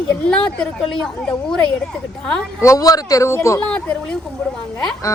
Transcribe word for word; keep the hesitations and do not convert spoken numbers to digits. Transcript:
எல்லா தெருக்களையும் இந்த ஊரை எடுத்துக்கிட்டா ஒவ்வொரு தெருவுக்கும் எல்லா தெருவுலையும் கும்பிடுவாங்க.